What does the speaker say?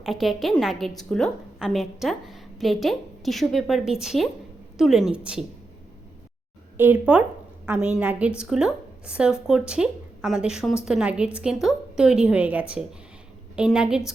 একে একে নাগেটসগুলো আমি একটা প্লেটে টিস্যু পেপার বিছিয়ে তুলে নিচ্ছি। এরপর আমি নাগেটসগুলো সার্ভ করছি। আমাদের সমস্ত নাগেটস কিন্তু তৈরি হয়ে গেছে। এই নাগেটস।